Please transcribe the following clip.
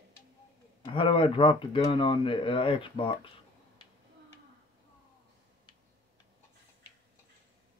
How do I drop the gun on the Xbox?